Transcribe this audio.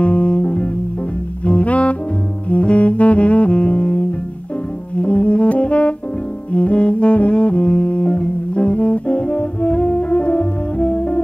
(no speech)